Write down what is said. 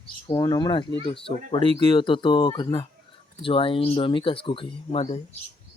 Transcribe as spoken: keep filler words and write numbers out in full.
Phone હમણાં જ લીધો છે, પડી ગયો તો તો ઘરના. જો આ ઈંડો મિકાસ ઘૂઘી માદે.